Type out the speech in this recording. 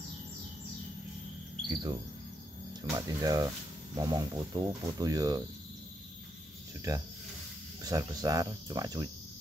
Gitu. Cuma tinggal momong putu, putu yo sudah besar-besar, cuma.